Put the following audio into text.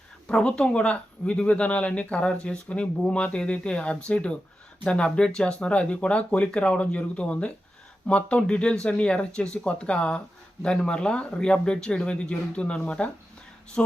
ప్రభుత్వం కూడా విధి విధానాలన్నీ ఖరారు చేసుకుని భూమాత ఏదైతే వెబ్సైట్ దాన్ని అప్డేట్ చేస్తున్నారో అది కూడా కొలిక్కి రావడం జరుగుతూ ఉంది. మొత్తం డీటెయిల్స్ అన్నీ అరెస్ట్ చేసి కొత్తగా దాన్ని మరలా రీఅప్డేట్ చేయడం అయితే జరుగుతుందన్నమాట. సో.